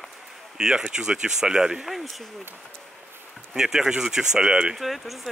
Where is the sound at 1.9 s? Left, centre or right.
Centre.